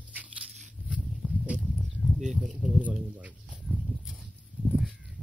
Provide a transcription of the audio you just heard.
ये।